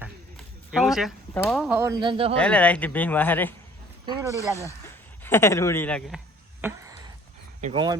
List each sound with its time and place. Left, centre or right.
0.0 s speech: centre
2.4 s speech: centre
4.0 s speech: centre
4.8 s speech: centre
6.6 s a sound: centre
7.6 s speech: centre